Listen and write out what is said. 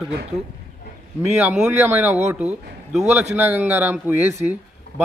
గుర్తు. మీ అమూల్యమైన ఓటు దువ్వల చిన్న గంగారాంకు వేసి.